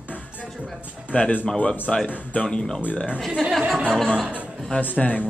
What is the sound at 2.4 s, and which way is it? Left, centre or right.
Speech, centre.